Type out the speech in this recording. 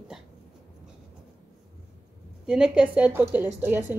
Tiene que ser porque le estoy haciendo.